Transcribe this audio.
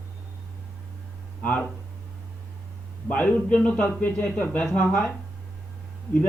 আর বায়ুর জন্য তার পেটে একটা ব্যথা হয়।